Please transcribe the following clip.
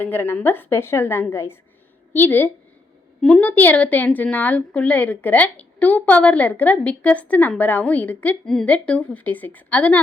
Number special தான் guys. இது 365 நாளுக்குள்ளே இருக்கிற 2 பவரில் இருக்கிற பிக்கஸ்ட் நம்பராகவும் இருக்குது இந்த 256. அதனால.